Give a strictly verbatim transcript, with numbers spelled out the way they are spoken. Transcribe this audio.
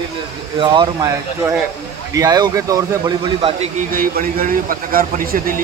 और जो है D I O के तौर से बड़ी बड़ी बातें की गई, बड़ी बड़ी पत्रकार परिषदें ली।